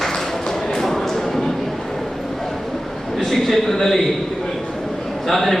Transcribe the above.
ಕೃಷಿ ಕ್ಷೇತ್ರದಲ್ಲಿ ಸಾಧನೆ.